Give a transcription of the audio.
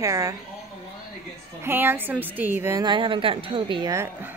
Tara. Handsome Steven. I haven't gotten Toby yet.